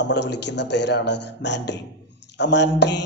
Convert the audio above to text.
നമ്മൾ വിളിക്കുന്ന പേരാണ് മാൻഡിൽ. ആ മാൻഡിൽ.